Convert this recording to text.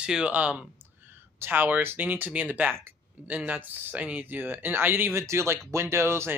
Two towers, they need to be in the back. And that's, I need to do it. And I didn't even do like windows.